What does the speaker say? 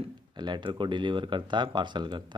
Letter को deliver करता है, पार्सल करता है।